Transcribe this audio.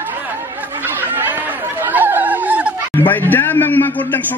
Baen damang ma gondang.